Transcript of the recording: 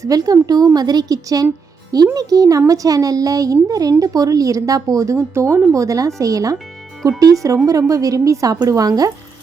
Welcome to Madurai kitchen. இன்றைக்கி நம்ம சேனலில் இந்த ரெண்டு பொருள் இருந்தால் போதும், தோணும் போதெல்லாம் செய்யலாம். குட்டீஸ் ரொம்ப ரொம்ப விரும்பி சாப்பிடுவாங்க.